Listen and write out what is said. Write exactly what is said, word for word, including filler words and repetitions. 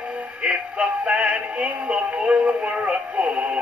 If the man in the moon were a